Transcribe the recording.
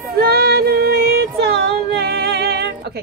Suddenly it's all there. Okay.